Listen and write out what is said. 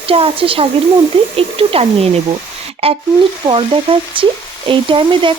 আছে শাকের মধ্যে একটু টানিয়ে নেব। 1 মিনিট পর দেখাচ্ছি। এই টাইমে দেখো।